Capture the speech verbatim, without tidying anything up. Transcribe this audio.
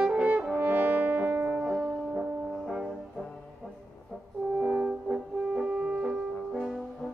(no speech)